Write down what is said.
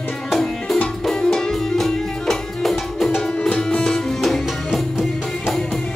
(no speech)